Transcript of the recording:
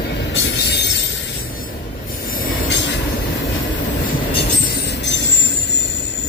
(no speech)